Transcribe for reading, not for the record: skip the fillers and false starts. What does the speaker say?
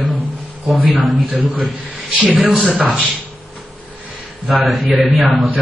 Nu convin anumite lucruri și e greu să taci. Dar Ieremia notează.